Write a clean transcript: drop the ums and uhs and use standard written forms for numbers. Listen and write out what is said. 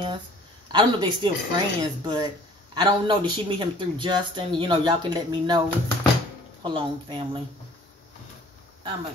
I don't know if they still friends, but I don't know. Did she meet him through Justin? You know, y'all can let me know. Hold on, family. I'm gonna